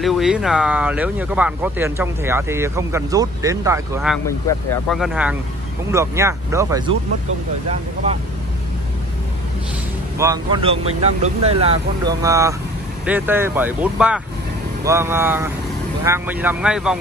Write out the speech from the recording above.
Lưu ý là nếu như các bạn có tiền trong thẻ thì không cần rút, đến tại cửa hàng mình quẹt thẻ qua ngân hàng cũng được nha, đỡ phải rút mất công thời gian cho các bạn. Vâng, con đường mình đang đứng đây là con đường DT743. Vâng, cửa hàng mình nằm ngay vòng.